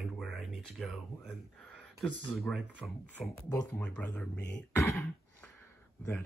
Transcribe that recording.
Where I need to go. And this is a gripe from both my brother and me, that